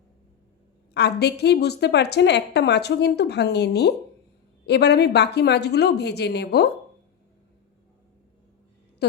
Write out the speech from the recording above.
আর দেখেই বুঝতে পারছেন একটা মাছও কিন্তু ভাঙেনি। এবার আমি বাকি মাছগুলোও ভেজে নেব। তো।